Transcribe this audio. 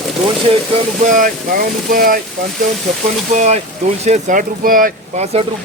251 रुपये, 52 रुपये, 55, 56 रुपये, 260 रुपये, 65 रुपये.